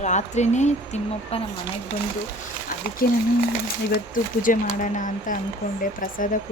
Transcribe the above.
ರಾತ್ರಿಯೇ ತಿಮ್ಮಪ್ಪ ನಮ್ಮ ಮನೆಗೆ ಬಂದರು. ಅದಕ್ಕೆ ನಾನು ಇವತ್ತು ಪೂಜೆ ಮಾಡೋಣ ಅಂತ ಅಂದ್ಕೊಂಡೆ. ಪ್ರಸಾದ.